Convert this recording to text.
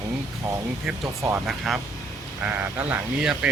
ของเทพโจฟอร์ดนะครับ ด้านหลังนี่จะเป็น